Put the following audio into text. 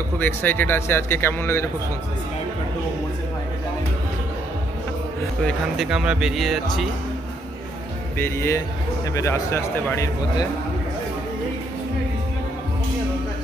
খুব এক্সাইটেড আছে আজকে, কেমন লেগেছে? খুব সুন্দর। তো এখান থেকে আমরা বেরিয়ে যাচ্ছি, বেরিয়ে এবারে আস্তে আস্তে বাড়ির পথে।